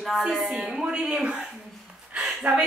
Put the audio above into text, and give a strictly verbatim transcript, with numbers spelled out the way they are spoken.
Sì, sì, moriremo. Sapete?